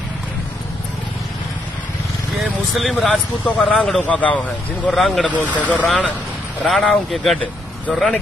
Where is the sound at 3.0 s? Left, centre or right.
Centre.